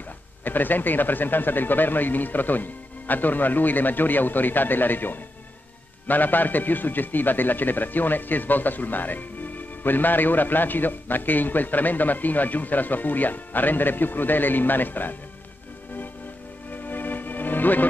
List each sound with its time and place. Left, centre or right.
0.4 s a man's voice: left
16.7 s music: left